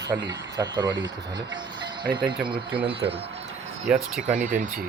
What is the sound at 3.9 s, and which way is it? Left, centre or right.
Speech, centre.